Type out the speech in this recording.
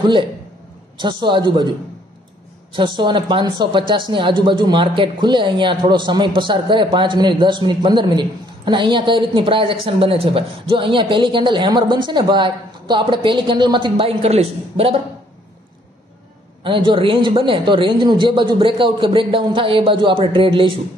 ખુલે 600 આજુબાજુ, 600 અને 550ની આજુબાજુ માર્કેટ ખુલે, અહીંયા થોડો સમય પસાર કરે, 5 minute, 10 minute, 15 minute, અને અહીંયા કઈ રીતની પ્રાઇસ એક્શન બને છે ભાઈ. જો અહીંયા પહેલી કેન્ડલ હેમર બનશે ને ભાઈ, તો આપણે પહેલી કેન્ડલમાંથી જ બાઇંગ કરી લઈશું, બરાબર? અને જો રેન્જ બને તો રેન્જનું જે બાજુ બ્રેકઆઉટ કે બ્રેકડાઉન થાય એ બાજુ આપણે ટ્રેડ લઈશું.